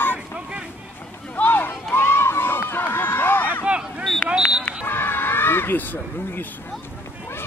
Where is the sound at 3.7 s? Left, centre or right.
Right.